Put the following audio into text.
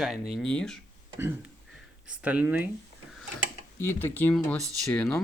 Звичайний ніж стальний. І таким ось чином.